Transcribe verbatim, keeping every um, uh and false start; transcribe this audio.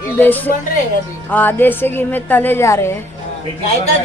देसी, हाँ, देसी घी में तले जा रहे हैं।